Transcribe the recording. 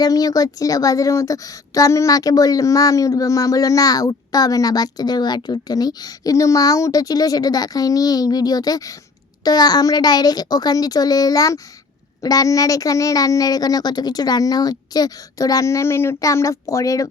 আমিও করছিল বাজারের মতো। তো আমি মাকে বললাম, মা আমি উঠবো। মা বললো না উঠতে হবে না, বাচ্চাদের গাড়ি উঠতে নেই। কিন্তু মা উঠেছিল, সেটা দেখায়নি এই ভিডিওতে। তো আমরা ডাইরেক্ট ওখান দিয়ে চলে এলাম রান্নার এখানে। রান্নার এখানে কত কিছু রান্না হচ্ছে। তো রান্নার মেনুটা আমরা পরের।